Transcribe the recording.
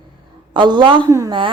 அல்லாஹும்ம.